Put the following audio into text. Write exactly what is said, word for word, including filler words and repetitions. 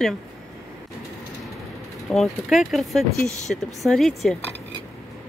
Ой, какая красотища! Ты посмотрите.